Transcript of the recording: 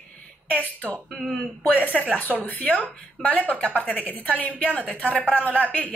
Esto puede ser la solución, ¿vale? Porque aparte de que te está limpiando, te está reparando la piel y